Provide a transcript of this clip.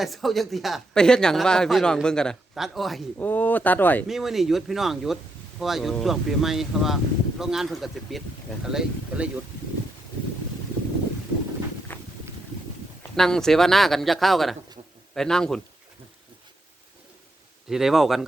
เศร้าจักเทีย ไปเฮ็ดหยังว่าให้พี่น้องเบิ่งกันนะ ตัดอ้อย โอ้ตัดอ้อย มีมื้อนี้หยุดพี่น้องหยุดเพราะว่าหยุดช่วงปีใหม่เพราะว่าโรงงานเพิ่นก็สิปิดก็เลยหยุด นั่งเสวนากันจะเข้ากันนะไปนั่งพุ่นที่ได้เว้ากัน